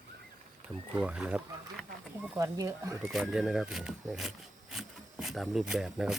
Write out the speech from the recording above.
ทำครัวนะครับ อุปกรณ์เยอะ อุปกรณ์เยอะนะครับนี่นะครับ ตามรูปแบบนะครับ